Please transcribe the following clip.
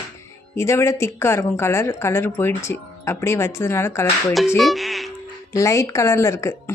இதை விட திக்காக இருக்கும் கலர். கலர் போயிடுச்சு, அப்படியே வச்சதுனால கலர் போயிடுச்சு. லைட் கலரில் இருக்குது.